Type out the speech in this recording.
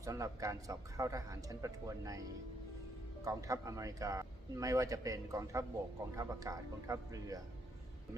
สำหรับการสอบเข้าทหารชั้นประทวนใน กองทัพอเมริกา ไม่ว่าจะเป็นกองทัพบก กองทัพอากาศ กองทัพเรือ